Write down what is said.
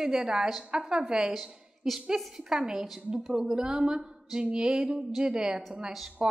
Federais através especificamente do programa Dinheiro Direto na Escola.